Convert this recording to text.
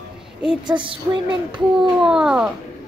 It's a swimming pool.